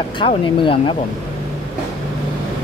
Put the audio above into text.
เข้าในเมืองนะผม